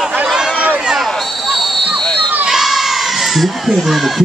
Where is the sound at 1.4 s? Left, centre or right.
Centre.